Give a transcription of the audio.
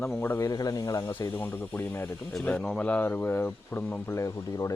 உங்களோட வேலைகளை நீங்கள் அங்கே செய்து கொண்டிருக்கக்கூடிய மாதிரி இருக்கும். இப்போ நார்மலாக ஒரு குடும்பம் பிள்ளை குட்டிகளோட.